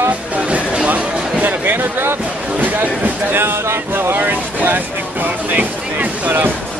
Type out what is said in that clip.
Is that a banner drop? You guys No, the orange plastic cone things they cut up.